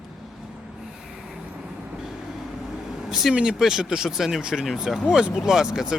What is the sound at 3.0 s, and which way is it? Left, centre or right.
Vehicle, centre.